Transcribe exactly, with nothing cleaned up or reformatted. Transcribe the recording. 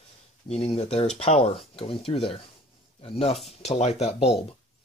meaning that there is power going through there, enough to light that bulb.